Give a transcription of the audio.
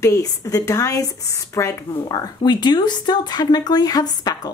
Base, the dyes spread more. We do still technically have speckles.